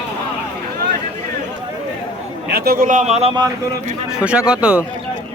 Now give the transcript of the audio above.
এতগুলা মালামাল কোনো শসা কত?